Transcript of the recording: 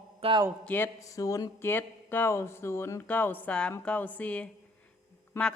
97 07 90 93 94 มัก